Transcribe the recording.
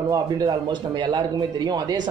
பண்ணுவா அப்படின்றது ஆல்மோஸ்ட் நம்ம எல்லாருக்குமே தெரியும். அதே.